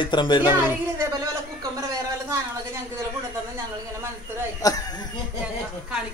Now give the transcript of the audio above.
ഇത്രയും പേര് നമ്മൾ ഇതേപോലെ വല്ല കുക്കമ്പർ വേറെ വല്ല സാധനങ്ങളൊക്കെ ഞങ്ങൾക്ക് ഇതിലെ കൊണ്ടുതന്നെ ഞങ്ങളിങ്ങനെ മനസ്സിലായി.